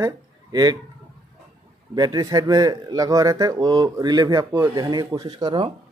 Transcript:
एक battery side में लगा हुआ रहता है, वो रिले भी आपको दिखाने की कोशिश कर रहा हूँ।